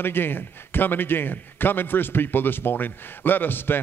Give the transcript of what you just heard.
Again, coming again, coming for his people this morning. Let us stand.